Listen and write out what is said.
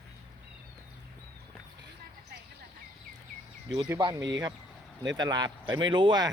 อยู่ที่บ้านหมีครับ ในตลาดแต่ไม่รู้ว่า